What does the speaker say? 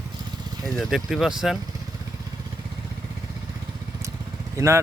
এই যে দেখতে পাচ্ছেন, এনার।